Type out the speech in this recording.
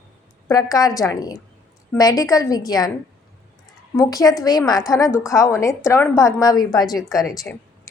પ્રકાર જાણીએ. મેડિકલ વિજ્ઞાન મુખ્યત્વે માથાના દુખાવોને ત્રણ ભાગમાં વિભાજિત કરે છે.